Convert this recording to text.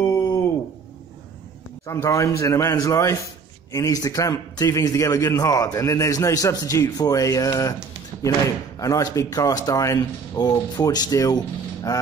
Sometimes in a man's life, he needs to clamp two things together good and hard, and then there's no substitute for a, you know, a nice big cast iron or forged steel